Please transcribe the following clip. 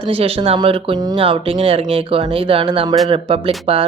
അതിനുശേഷം നമ്മളൊരു കുഞ്ഞ് ഔട്ടിങ്ങിന് ഇറങ്ങിയേക്കുവാണ്. ഇതാണ് നമ്മുടെ റിപ്പബ്ലിക് പാർക്ക്.